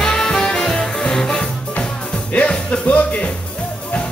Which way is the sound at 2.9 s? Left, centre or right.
Left.